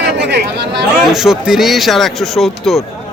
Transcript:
230 আর 170।